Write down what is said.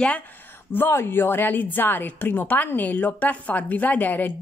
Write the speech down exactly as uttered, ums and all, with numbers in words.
Voglio realizzare il primo pannello per farvi vedere.